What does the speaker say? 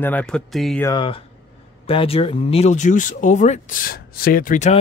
Then I put the Badger Needle Juice over it. Say it 3 times.